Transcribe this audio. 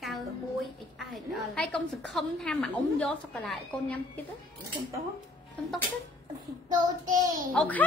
91 XXL ហើយកុំសង្ឃឹមថាម៉ាអ៊ំយកសូកូឡាឲ្យកូនញ៉ាំទៀត ខ្ញុំតោ ខ្ញុំតោះទៅ ទូទេ OK។